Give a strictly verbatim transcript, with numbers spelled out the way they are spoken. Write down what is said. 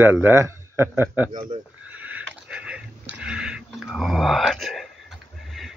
Güzel de. Güzel. Вот.